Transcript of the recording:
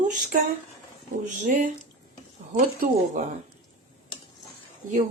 Юшка вже готова. Його